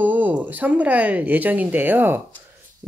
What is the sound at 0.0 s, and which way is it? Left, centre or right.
Speech, right.